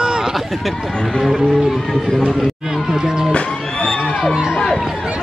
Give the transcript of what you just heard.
Lagi-lagi masih saja.